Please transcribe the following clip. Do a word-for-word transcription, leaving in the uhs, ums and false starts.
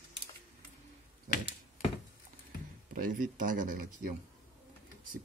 Certo? Pra evitar, galera, aqui, ó, esse